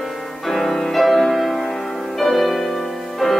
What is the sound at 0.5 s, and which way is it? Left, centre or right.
Music, centre.